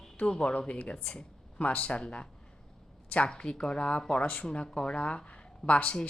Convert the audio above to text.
তো বড় হয়ে গেছে মাশাআল্লাহ। চাকরি করা, পড়াশোনা করা, বাসায়।